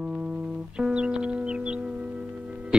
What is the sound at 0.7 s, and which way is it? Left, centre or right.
Music, right.